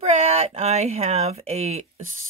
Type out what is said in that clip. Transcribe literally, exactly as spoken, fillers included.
Brat. I have a